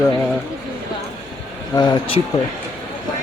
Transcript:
Cheaper.